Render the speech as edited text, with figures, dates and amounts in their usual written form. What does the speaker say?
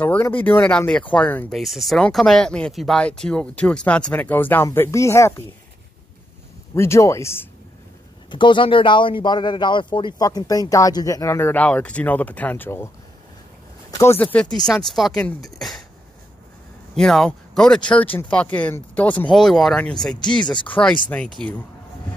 So we're going to be doing it on the acquiring basis. So don't come at me if you buy it too expensive and it goes down. But be happy. Rejoice. If it goes under $1 and you bought it at $1.40, fucking thank God you're getting it under $1 because you know the potential. If it goes to 50 cents, fucking, you know, go to church and fucking throw some holy water on you and say, Jesus Christ, thank you.